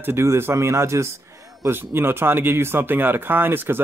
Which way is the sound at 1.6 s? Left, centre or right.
Right.